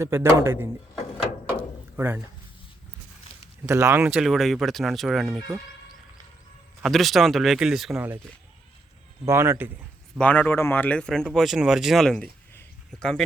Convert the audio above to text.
పెద్దగా ఉంటుంది దీన్ని. చూడండి, ఇంత లాంగ్ నుంచి వెళ్ళి కూడా చూపెడుతున్నాను చూడండి మీకు. అదృష్టవంతులు వెహికల్ తీసుకున్న వాళ్ళైతే. బానట్ ఇది, బానట్ కూడా మారలేదు. Front position original ఉంది. కంపెనీ.